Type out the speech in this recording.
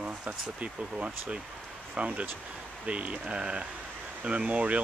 That's the people who actually founded the memorial.